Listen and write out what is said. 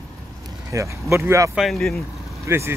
Yeah, but we are finding places.